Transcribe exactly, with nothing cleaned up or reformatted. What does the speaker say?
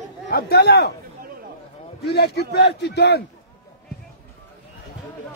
Abdallah, tu récupères, tu donnes.